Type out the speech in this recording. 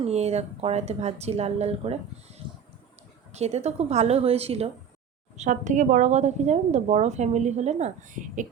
নিয়ে দেখো কড়াইতে ভাজছি লাল লাল করে। খেতে তো খুব ভালো হয়েছিল। সব থেকে বড় কথা কি জানেন তো, বড় ফ্যামিলি হলে না।